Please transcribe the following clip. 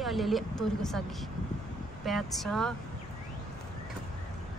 अलिअलि तोरीको साग प्याज छ।